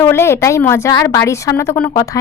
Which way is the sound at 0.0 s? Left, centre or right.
Left.